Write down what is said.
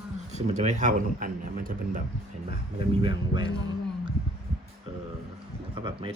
คือมันจะไม่เท่ากันทุกอันนะ มันจะเป็นแบบเห็นปะมันจะมีแหว่งแหว่ง รอยแหว่ง เออแล้วก็แบบไม่